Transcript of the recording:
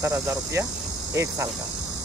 70,000 रुपया एक साल का।